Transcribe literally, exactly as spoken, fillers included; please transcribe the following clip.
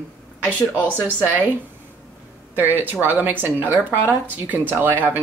I should also say, there, Tarrago makes another product. You can tell I haven't